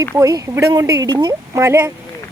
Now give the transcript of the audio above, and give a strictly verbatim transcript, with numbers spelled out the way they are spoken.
പോയി ഇവിടം കൊണ്ട് ഇടിഞ്ഞ് മല.